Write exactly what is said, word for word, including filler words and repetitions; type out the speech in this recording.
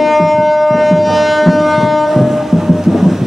(no speech)